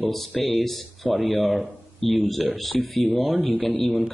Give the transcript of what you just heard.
Space for your users. If you want, you can even